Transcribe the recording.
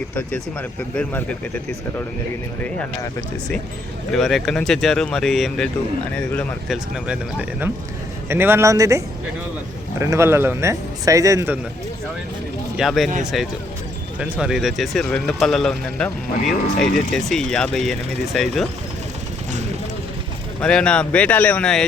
గిత్త వచ్చేసి మరి పెబ్బేరు మార్కెట్కి అయితే తీసుకురావడం జరిగింది. మరి అన్నగారు వచ్చేసి మరి వారు ఎక్కడి నుంచి వచ్చారు, మరి ఏం రేటు అనేది కూడా మనకు తెలుసుకునే ప్రయత్నం అయితే చేద్దాం. ఎన్ని వన్లో ఉంది ఇది? రెండు పళ్ళలో ఉంది. సైజ్ ఎంత ఉంది? 58 సైజు. ఫ్రెండ్స్, మరి ఇది వచ్చేసి రెండు పళ్ళలో ఉందంట. మరియు సైజు వచ్చేసి 58 సైజు. మరి ఏమైనా బేటాలు ఏమైనా?